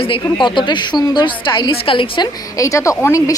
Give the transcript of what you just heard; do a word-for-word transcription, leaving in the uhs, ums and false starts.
দেখুন কতটা সুন্দর স্টাইলিশ কালেকশন। এইটা তো অনেক বেশি।